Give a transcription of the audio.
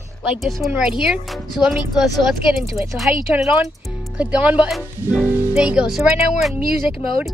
like this one right here. So let's get into it. So how you turn it on? Click the on button. There you go. So right now we're in music mode.